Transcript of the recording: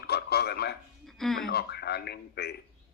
กอดคอกันมา มันออก51ไป